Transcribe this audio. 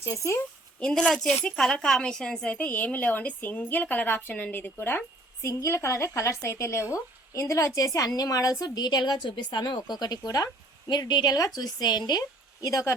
వచ్చేసి ఇందులో వచ్చేసి కలర్ కాంబినేషన్స్ అయితే ఏమి లేవండి. Single colour option అండి. ఇది కూడా సింగిల్ కలరే, కలర్స్ అయితే లేవు. ఇందులో వచ్చేసి అన్ని మోడల్స్ డీటెయిల్గా చూపిస్తాను. ఒక్కొక్కటి కూడా మీరు డీటెయిల్గా చూసేయండి. ఇది ఒక.